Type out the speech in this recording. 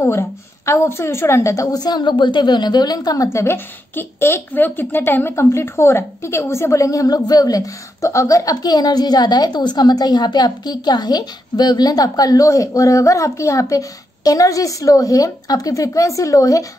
हो रहा है। I hope so you should understand. उसे हम लोग बोलते हैं वेवलेंथ। वेवलेंथ का मतलब है कि एक वेव कितने टाइम में कंप्लीट हो रहा है, ठीक है, उसे बोलेंगे हम लोग वेवलेंथ। तो अगर आपकी एनर्जी ज्यादा है तो उसका मतलब यहाँ पे आपकी क्या है, वेवलेंथ आपका लो है। और अगर आपकी यहाँ पे एनर्जी स्लो है, आपकी फ्रीक्वेंसी लो है,